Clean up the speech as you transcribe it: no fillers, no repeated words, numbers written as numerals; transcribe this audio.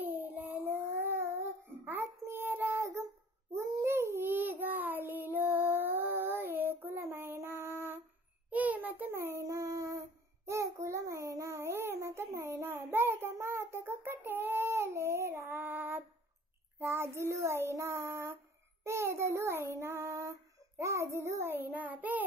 నేలలో ఆత్మీయ రాగం ఉంది ఈ గాలిలో. ఏ కులమైనా ఏ మతమైనా, ఏ కులమైనా ఏ మతమైనా భరతమాతకొక్కటే లేరా. రాజులు అయినా పేదలు అయినా, రాజులు అయినా.